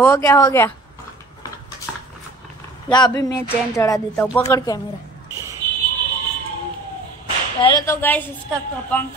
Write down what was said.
हो गया हो गया। ला अभी मैं चेन चढ़ा देता हूँ, पकड़ कैमरा। पहले तो गाइस इसका पंखा।